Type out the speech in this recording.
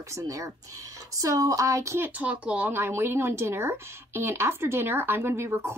In there. So I can't talk long. I'm waiting on dinner, and after dinner I'm going to be recording.